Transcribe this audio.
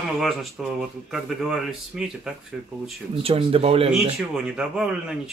Самое важное, что вот как договаривались в смете, так все и получилось. Ничего не добавляли, да? Ничего не добавлено, ничего.